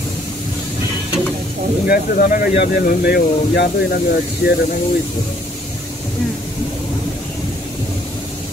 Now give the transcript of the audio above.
应该是他那个压边轮没有压对那个切的那个位置。嗯。